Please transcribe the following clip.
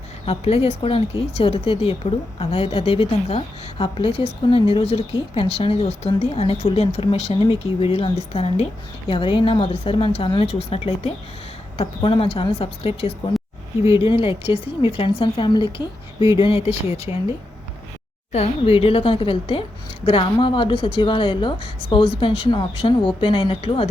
Apply చేసుకోవడానికి చివరి తేదీ ఎప్పుడు, అలా అదేవిధంగా అప్లై చేసుకున్న ఎన్ని రోజులకి పెన్షన్ అనేది వస్తుంది అనే ఫుల్ ఇన్ఫర్మేషన్ని మీకు ఈ వీడియోలో అందిస్తానండి. ఎవరైనా మొదటిసారి మన ఛానల్ని చూసినట్లయితే తప్పకుండా మన ఛానల్ సబ్స్క్రైబ్ చేసుకోండి. ఈ వీడియోని లైక్ చేసి మీ ఫ్రెండ్స్ అండ్ ఫ్యామిలీకి వీడియోని అయితే షేర్ చేయండి. ఇంకా వీడియోలో కనుక వెళ్తే, గ్రామ వార్డు సచివాలయంలో spouse pension option open అయినట్లు.